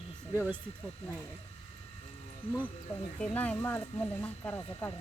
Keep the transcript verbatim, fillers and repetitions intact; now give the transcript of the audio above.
व्यवस्थित होत नाही आहे. मग? पण ते नाही, मालक म्हणलं नाही करायचं काढून.